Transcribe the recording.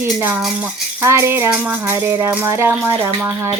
Namo Hare Rama Hare Rama Rama Rama Hare.